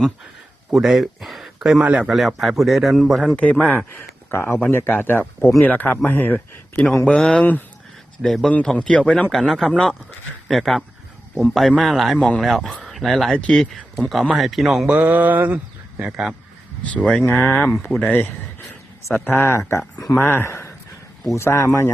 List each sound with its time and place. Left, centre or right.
0.7 s a man's voice: centre
2.1 s speech: centre
3.3 s a man's voice: centre
4.3 s speech: left
8.2 s a man's voice: centre
14.8 s speech: right
16.9 s a man's voice: centre
19.3 s speech: left